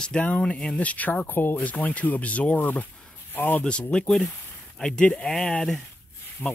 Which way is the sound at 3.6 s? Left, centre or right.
Centre.